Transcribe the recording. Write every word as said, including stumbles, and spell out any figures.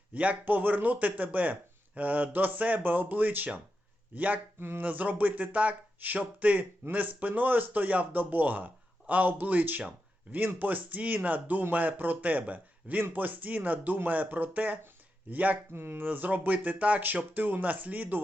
Як повернути тебе е, до себе обличчям, як м, зробити так, щоб ти не спиною стояв до Бога, а обличчям. Він постійно думає про тебе. Він постійно думає про те, як м, зробити так, щоб ти унаслідував.